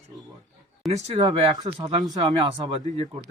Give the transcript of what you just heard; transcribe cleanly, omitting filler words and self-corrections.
চলবো আর কি। নিশ্চিতভাবে 100% আমি আশাবাদী যে করতে।